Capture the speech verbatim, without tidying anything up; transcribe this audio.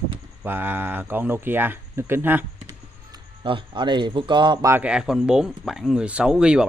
và con Nokia nước kính ha. Rồi ở đây thì Phước có ba cái iPhone bốn bản mười sáu gi ga bai và.